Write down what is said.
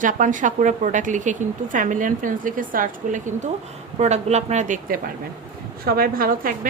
Japan sakura product লিখে কিন্তু, family and friends লিখে সার্চ করলে কিন্তু প্রোডাক্টগুলো আপনারা দেখতে পারবেন। সবাই ভালো থাকবেন।